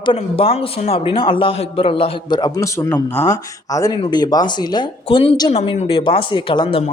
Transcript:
அப்போ நம்ம பாங்கு சொன்னோம் அப்படின்னா அல்லாஹ் அக்பர் அல்லாஹ் அக்பர் அப்படின்னு சொன்னோம்னா அதனுடைய பாஷையில் கொஞ்சம் நம்மினுடைய பாஷையை கலந்த.